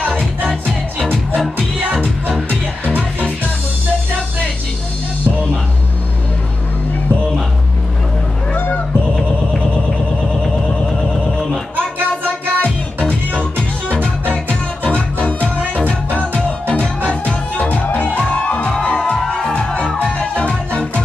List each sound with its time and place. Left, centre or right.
1.9 s music: right
11.7 s music: right
13.3 s music: left
14.9 s music: left
20.2 s music: left